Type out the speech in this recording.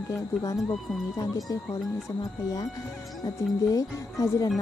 Hwnkhe dogano bo phungni kha hwnkhe tei hor wngya se ma phaiya. Tingwi hajira.